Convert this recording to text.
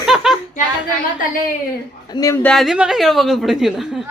ಯಾಕಂದ್ರೆ ಮತ್ತೆ ಅಲ್ಲೇ. ನಿಮ್ ದಾದಿ ಮಗ ಹೇಳ್ಬೋದು ಬಿಡು ನೀನು.